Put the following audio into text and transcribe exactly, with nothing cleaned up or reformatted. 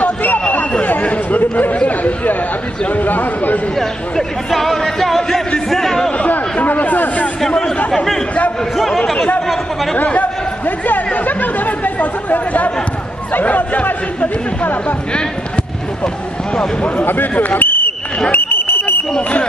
Arbitre, arbitre.